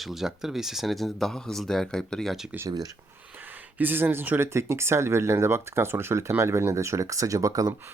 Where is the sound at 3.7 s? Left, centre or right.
Right.